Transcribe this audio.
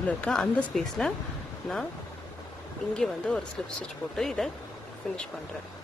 இருக்க அந்த ஸ்பேஸில் நான் இங்கே வந்து ஒரு ஸ்லிப் ஸ்டிச் போட்டு இதை ஃபினிஷ் பண்ணுறேன்.